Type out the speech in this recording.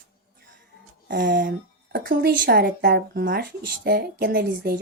Akıllı işaretler bunlar. İşte genel izleyici.